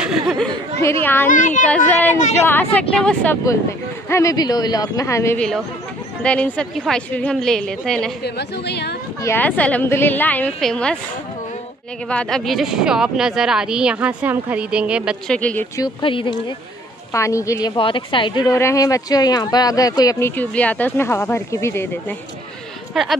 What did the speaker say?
मेरी आनी कज़न जो आ सकते हैं वो सब बोलते हैं हमें भी लो व्लॉग में, हमें भी लो। Then इन सब की ख्वाहिश पे भी हम ले लेते हैं ना। फेमस हो गई आप? यस अल्हम्दुलिल्लाह I am famous. लेने के बाद अब ये जो शॉप नज़र आ रही है यहाँ से हम ख़रीदेंगे बच्चों के लिए ट्यूब ख़रीदेंगे पानी के लिए। बहुत एक्साइटेड हो रहे हैं बच्चे, और यहाँ पर अगर कोई अपनी ट्यूब ले आता है उसमें हवा भर के भी दे देते हैं। और अब।